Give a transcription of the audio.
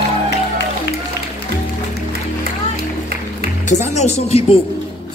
Because I know some people.